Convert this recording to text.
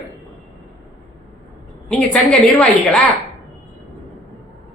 நீங்க சங்க நிர்வாகிகளா?